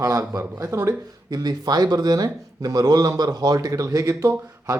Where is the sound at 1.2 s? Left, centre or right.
Right.